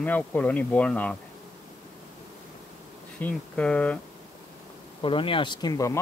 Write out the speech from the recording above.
Numeau colonii bolnave, fiindcă colonia își schimbă.